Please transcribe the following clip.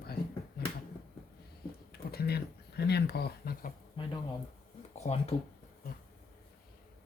ไปนะครับ กดให้แน่นให้แน่นพอนะครับ ไม่ต้องเอาค้อนทุบนะ